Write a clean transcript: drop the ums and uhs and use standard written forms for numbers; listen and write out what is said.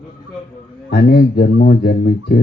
अनेक जन्मोजन्मीचे.